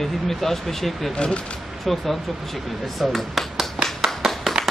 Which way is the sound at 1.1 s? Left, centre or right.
Left.